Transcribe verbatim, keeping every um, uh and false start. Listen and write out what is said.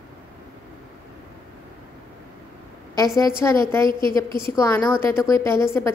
ऐसे अच्छा रहता है कि जब किसी को आना होता है तो कोई पहले से।